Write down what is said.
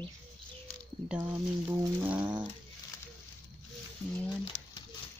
Ang daming bunga. Ayan.